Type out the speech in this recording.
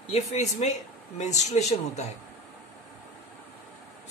ये फेज में मेंस्ट्रुएशन होता है।